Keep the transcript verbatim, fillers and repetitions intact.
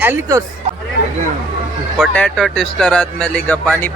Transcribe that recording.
ಅಲ್ಲಿ ತೋರ್ಸ್. Potato twister ಆದ್ಮೇಲೆ ಈಗ ಪಾನಿ.